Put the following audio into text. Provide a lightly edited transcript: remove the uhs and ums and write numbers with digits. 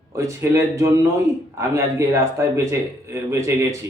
ওই ছেলের জন্যই আমি আজকে এই রাস্তায় বেঁচে বেঁচে গেছি।